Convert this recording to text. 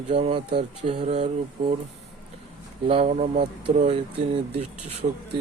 জামা তার চেহারার উপর লাগানো মাত্রই তিনি দৃষ্টিশক্তি।